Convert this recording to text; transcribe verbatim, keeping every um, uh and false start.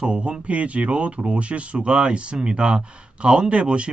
홈페이지로 들어오실 수가 있습니다. 가운데 보시면